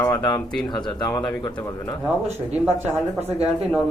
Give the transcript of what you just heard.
দাম 3000, দামাদামি করতে পারবে না? হ্যাঁ অবশ্যই, ডিম বাচ্চা 100% গ্যারান্টি।